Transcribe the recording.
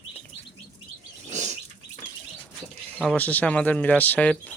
অবশেষে আমাদের মিরাজ সাহেব।